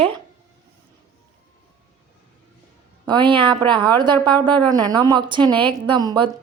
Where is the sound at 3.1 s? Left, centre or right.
Centre.